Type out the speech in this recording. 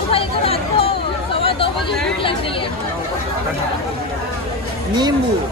भाई को रात को 2:15 बजे भूख लग रही है। नींबू।